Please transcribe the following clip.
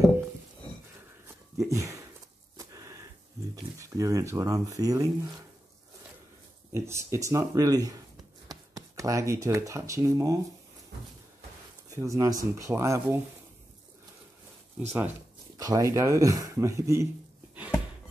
Get you to experience what I'm feeling. It's not really claggy to the touch anymore. Feels nice and pliable. It's like Play-Doh, maybe.